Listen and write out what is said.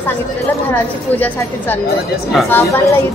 सांगितलेलं घराची पूजासाठी चाललोय. बाबांना.